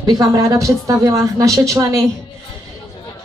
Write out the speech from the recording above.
Bych vám ráda představila naše členy.